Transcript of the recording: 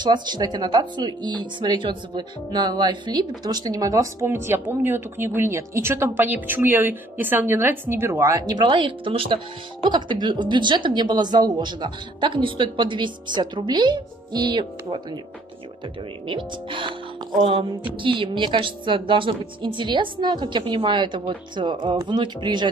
Читать аннотацию и смотреть отзывы на LiveLib, потому что не могла вспомнить, я помню эту книгу или нет. И что там по ней, почему я, если она мне нравится, не беру. А не брала я их, потому что, ну, как-то в бюджете мне было заложено. Так они стоят по 250 рублей. И вот они. Такие, мне кажется, должно быть интересно. Как я понимаю, это вот внуки приезжают.